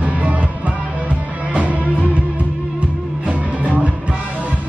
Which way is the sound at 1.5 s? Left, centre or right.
Right.